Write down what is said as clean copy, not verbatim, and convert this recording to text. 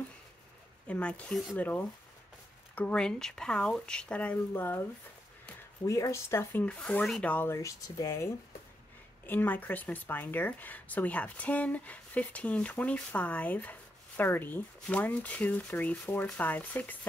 In my cute little Grinch pouch that I love. We are stuffing $40 today in my Christmas binder. So we have 10, 15, 25, 30, 1, 2, 3, 4, 5, 6,